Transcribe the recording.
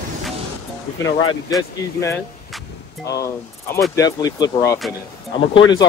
We finna ride the jet skis, man. I'm gonna definitely flip her off in it. I'm recording this.